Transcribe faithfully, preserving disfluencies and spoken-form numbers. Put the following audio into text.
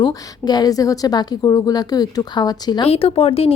গ্যারেজে হচ্ছে বাকি গরুগুলাকেও একটু খাওয়াচ্ছিলাম। এই তো পরদিন।